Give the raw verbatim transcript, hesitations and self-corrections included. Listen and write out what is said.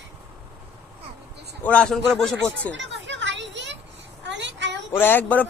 ওরা আসন করে বসে পড়ছে। বসে বাড়ি গিয়ে অনেক আরাম। ওরা একবারও।